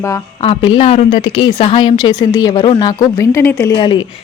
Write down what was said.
ఆ పిల్ల అరుంధతికి సహాయం చేసింది ఎవరో నాకు వెంటనే తెలియాలి.